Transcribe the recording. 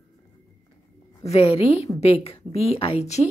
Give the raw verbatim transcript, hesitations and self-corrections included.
Very big, B I G.